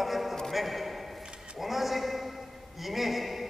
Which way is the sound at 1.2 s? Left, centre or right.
Right.